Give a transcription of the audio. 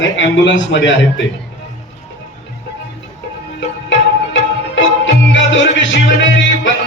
Ambulance मध्ये आहेत ते. उत्तुंग दुर्ग शिवनेरी.